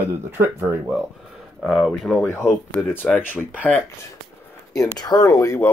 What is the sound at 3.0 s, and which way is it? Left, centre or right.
Speech, centre.